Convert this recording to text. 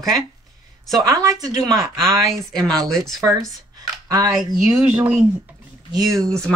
Okay, so I like to do my eyes and my lips first. I usually use